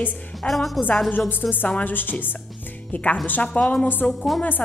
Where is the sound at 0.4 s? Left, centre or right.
Centre.